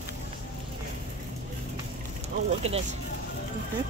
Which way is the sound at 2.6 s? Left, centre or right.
Right.